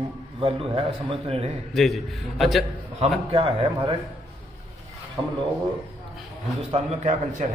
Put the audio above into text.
Value है, समझ तो नहीं रहे। जी जी। अच्छा, हम क्या है महाराज, हम लोग हिंदुस्तान में क्या कल्चर है।